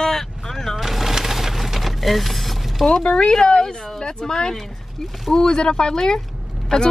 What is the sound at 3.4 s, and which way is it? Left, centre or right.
Speech, left.